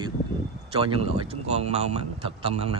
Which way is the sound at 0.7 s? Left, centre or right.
Right.